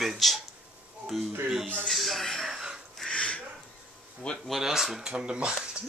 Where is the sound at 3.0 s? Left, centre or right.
Left.